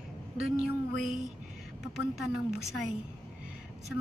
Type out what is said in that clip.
Dun yung way papunta ng Busay. Sa